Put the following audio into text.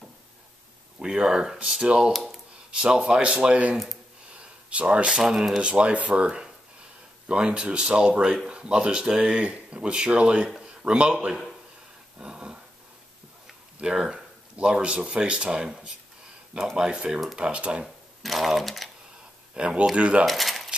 We are still self-isolating, so our son and his wife are going to celebrate Mother's Day with Shirley remotely. They're lovers of FaceTime. It's not my favorite pastime. And we'll do that.